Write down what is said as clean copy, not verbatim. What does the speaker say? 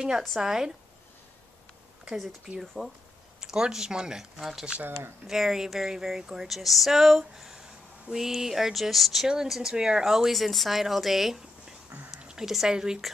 Outside because it's beautiful. Gorgeous Monday, I have to say that. Very, very, very gorgeous. So we are just chilling since we are always inside all day. We decided we'd